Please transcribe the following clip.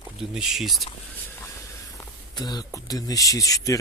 1,6. Так, 1,6, 4.